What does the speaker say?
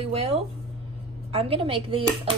Well. I'm gonna make these a